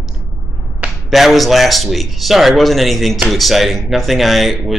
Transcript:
That was last week. Sorry, it wasn't anything too exciting. Nothing I